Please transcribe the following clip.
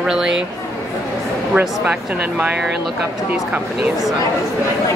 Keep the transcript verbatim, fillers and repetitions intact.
Really respect and admire and look up to these companies. So.